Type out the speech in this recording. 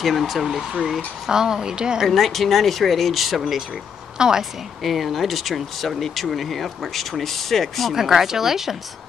Him in 73. Oh, you did? Or 1993 at age 73. Oh, I see. And I just turned 72 and a half, March 26th. Well, congratulations.